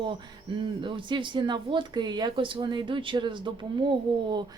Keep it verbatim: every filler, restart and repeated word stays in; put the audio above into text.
м, ці всі наводки якось вони йдуть через допомогу.